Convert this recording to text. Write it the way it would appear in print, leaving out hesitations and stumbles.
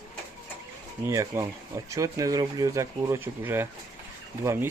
Ніяк вам отчёт не зроблю за курочок, вже 2 місяці.